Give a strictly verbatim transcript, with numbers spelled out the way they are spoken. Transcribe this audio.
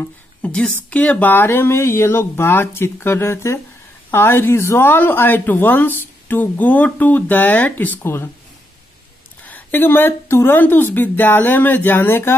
जिसके बारे में ये लोग बातचीत कर रहे थे। I resolve at once to go to that school, लेकिन मैं तुरंत उस विद्यालय में जाने का।